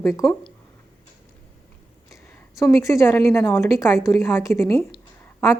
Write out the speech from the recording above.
ಬೇಕು. So mixie ಜಾರಲ್ಲಿ ನಾನು already ಕಾಯಿ ತುರಿ ಹಾಕಿದ್ದೀನಿ. ಆ.